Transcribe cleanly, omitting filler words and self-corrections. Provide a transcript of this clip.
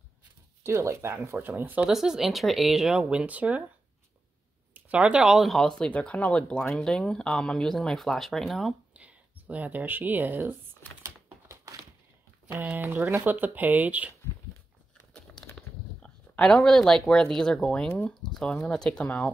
do it like that, unfortunately. So this is Inter-Asia Winter. Sorry if they're all in holosleeve. They're kind of like blinding. I'm using my flash right now. So yeah, there she is. And we're gonna flip the page. I don't really like where these are going, so I'm gonna take them out.